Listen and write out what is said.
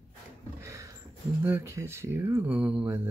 Look at you, my